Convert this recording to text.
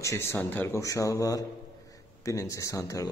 İki sanitar qovşağı var. Birinci sanitar.